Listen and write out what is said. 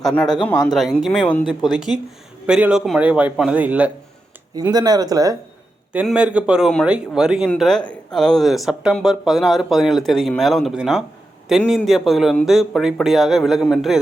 கர்நாடகம், ஆந்திரா எங்கேயுமே வந்து இப்போதைக்கு பெரிய அளவுக்கு மழை வாய்ப்பானது இல்லை. இந்த நேரத்தில் தென்மேற்கு பருவமழை வருகின்ற, அதாவது செப்டம்பர் 16, 17 தேதிக்கு மேலே வந்து பார்த்திங்கன்னா தென்னிந்திய பகுதியிலிருந்து படிப்படியாக விலகும் என்று.